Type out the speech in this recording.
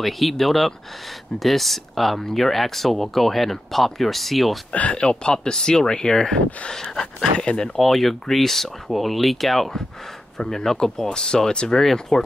The heat buildup, this your axle will go ahead and pop your seals. It'll pop the seal right here, and then all your grease will leak out from your knuckleball. So it's very important.